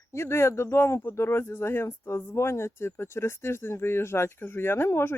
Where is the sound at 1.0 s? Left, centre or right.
Left.